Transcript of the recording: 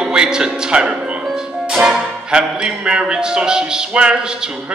Way to tighter buns. Happily married, so she swears to her.